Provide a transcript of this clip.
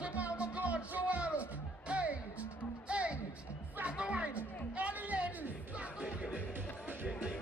Jamal McGraw, Joel. Hey, hey, start the wine. All the ladies, start the wine.